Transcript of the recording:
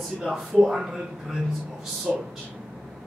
Consider 400 grams of salt.